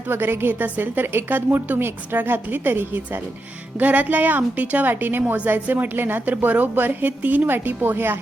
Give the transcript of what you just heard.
वगैरे घेत असेल तर एखाद मूठ तुम्ही एक्स्ट्रा घातली तरीही चालेल. घरातल्या या आमटीच्या वाटीने मोजायचे म्हटले ना तर बरोबर हे 3 वाटी पोहे आहेत.